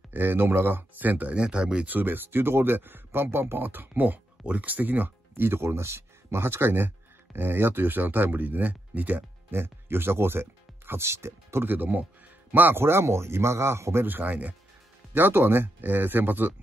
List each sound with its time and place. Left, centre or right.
0.1 s speech: right
1.9 s speech: right
9.5 s speech: right
11.6 s speech: right
14.0 s speech: right
15.1 s speech: right